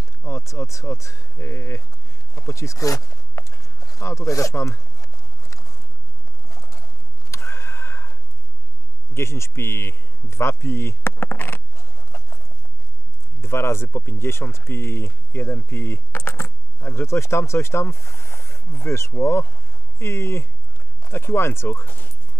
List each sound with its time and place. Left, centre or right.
0.2 s speech: left
2.3 s a sound: left
7.2 s neigh: left
9.1 s speech: left
10.6 s a sound: left
13.4 s speech: left